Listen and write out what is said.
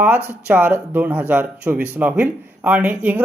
5/4/2024ला होईल आणि इंग्रजी.